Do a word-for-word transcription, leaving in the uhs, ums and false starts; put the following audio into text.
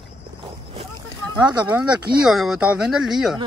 Ah, tá falando daqui, ó. Eu tava vendo ali, ó.